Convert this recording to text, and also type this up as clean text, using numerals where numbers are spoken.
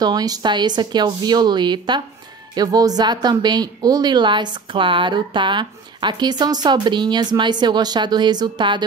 Tons, tá? Esse aqui é o violeta. Eu vou usar também o lilás claro, tá? Aqui são sobrinhas, mas se eu gostar do resultado,